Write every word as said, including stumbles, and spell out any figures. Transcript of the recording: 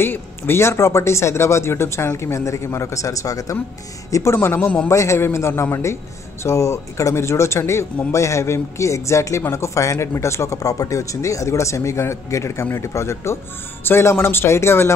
VR properties Hyderabad YouTube ఛానల్కి మీ అందరికీ మరొకసారి స్వాగతం. ఇప్పుడు మనము ముంబై హైవే మీద ఉన్నామండి. సో ఇక్కడ మీరు చూడొచ్చండి, ముంబై హైవేకి ఎగ్జాక్ట్లీ మనకు ఫైవ్ హండ్రెడ్ మీటర్స్లో ఒక ప్రాపర్టీ వచ్చింది. అది కూడా semi gated community project. So ఇలా మనం స్ట్రైట్గా వెళ్ళాం.